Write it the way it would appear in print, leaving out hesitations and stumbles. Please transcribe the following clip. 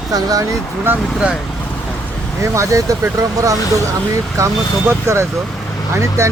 चांगला आणि जुना मित्र आहे. हे माझ्या इथं पेट्रोल पंपावर आम्ही दोघ आम्ही काम सोबत करायचो आणि.